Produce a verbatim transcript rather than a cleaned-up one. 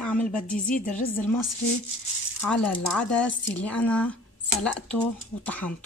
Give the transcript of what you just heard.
اعمل بدي زيد الرز المصري على العدس اللي أنا سلقته وطحنته.